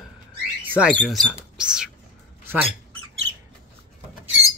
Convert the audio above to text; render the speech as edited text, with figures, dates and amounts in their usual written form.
Sai, criançada. Sai.